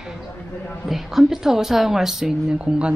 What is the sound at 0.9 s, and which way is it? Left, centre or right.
Speech, centre.